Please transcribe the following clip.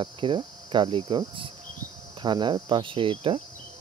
সাতক্ষীরা কালীগঞ্জ থানার পাশে এটা।